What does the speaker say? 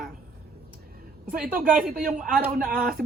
So ito guys, ito yung araw na.